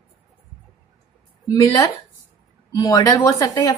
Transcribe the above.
Miller model बोल सकते हैं या।